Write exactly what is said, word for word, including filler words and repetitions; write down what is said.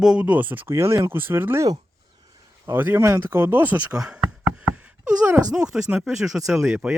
Досочку, ялинку свердлив. А от є в мене така досочка. Ну, зараз знову хтось напише, що це липа. Я